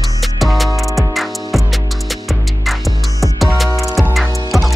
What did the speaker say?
(no speech)